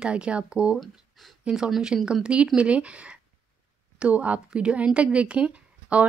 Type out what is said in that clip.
ताकि आपको information complete मिले। तो आप वीडियो एंड तक देखें। और।